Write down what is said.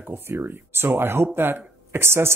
Theory. So I hope that accessible.